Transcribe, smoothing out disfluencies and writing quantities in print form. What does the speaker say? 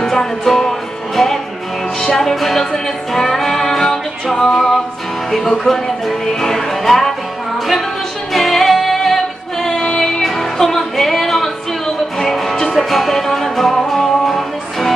Down the doors to let me shattered windows and the sound of drums. People couldn't believe what I become. Revolutionaries wait for my head on a silver plate, just a puppet on a lonely string.